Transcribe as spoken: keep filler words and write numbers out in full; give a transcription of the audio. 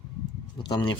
Bo tam nie